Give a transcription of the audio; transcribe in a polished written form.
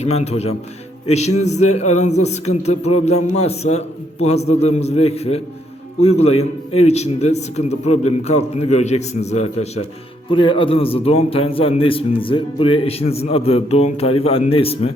Ercüment Hocam. Eşinizle aranızda sıkıntı, problem varsa bu hazırladığımız vekfi uygulayın. Ev içinde sıkıntı, problemi kalktığını göreceksiniz arkadaşlar. Buraya adınızı, doğum tarihinizi, anne isminizi, buraya eşinizin adı, doğum tarihi ve anne ismi.